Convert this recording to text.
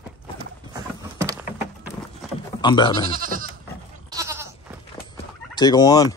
I'm Batman. Take one.